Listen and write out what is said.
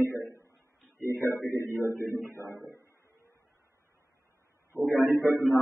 ඒකත් එක්ක ජීවත් වෙන්න උත්සාහ කරනවා. ඔහුගේ අනිත් පැත්ත.